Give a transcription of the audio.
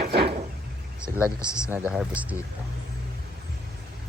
So lagi kasi sila nag-harvest dito.